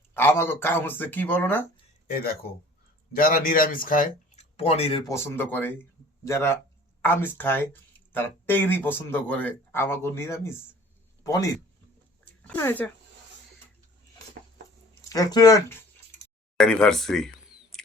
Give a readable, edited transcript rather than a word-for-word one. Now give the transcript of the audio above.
আমাকে কাম হচ্ছে কি বলো না, এই দেখো, যারা নিরামিষ খায় পনিরের পছন্দ করে, যারা আমিষ খায় তারা টেংরি পছন্দ করে। আমাকে নিরামিষ পনির। হয়েছে। এক্সিলেন্ট। অ্যানিভার্সারি।